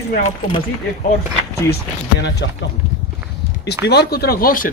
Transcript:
मैं आपको मज़ीद एक और चीज़ देना चाहता हूँ। इस दीवार को ज़रा गौर से।